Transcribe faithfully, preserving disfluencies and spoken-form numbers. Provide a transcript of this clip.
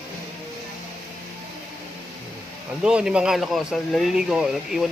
Andun yung mga anak ko sa naliligo, nag-iwan.